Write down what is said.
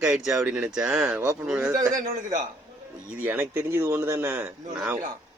ஆயிடுச்சா அப்படின்னு நினைச்சேன். ஓப்பன் பண்ண இன்னொன்னுக்குதா? இது எனக்கு தெரிஞ்சு இது ஒன்று தானே. நான்.